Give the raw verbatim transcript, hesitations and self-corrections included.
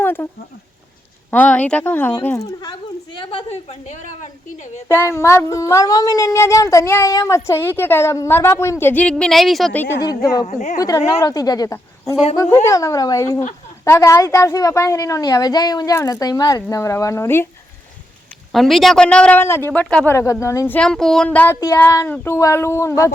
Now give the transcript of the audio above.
હતું? હા, એ તો કાં હાવ કેમ ટાઈમ માર માર મમ્મીને ત્યાં જાવ ને તો ન્યા એમ જ છે. ઈ કે કે મારા બાપુ એમ કે જીરીક બીન આવી છો તો ઈ કે જીરીક કૂતરા નવરાવતી જાજે તા. હું કહું કોઈ કૂતરા નવરાવા આવી હું? તા કે આજ તાર સિવાય પાહેરીનો નહીં આવે. જાય હું જાઉં ને તો ઈ મારે જ નવરાવાનો રે, અને બીજા કોઈ નવરાવા ના દે. બટકા ફરક જ નહીં. શેમ્પુ ને દાંતિયા ને ટુવાલું ને બધું.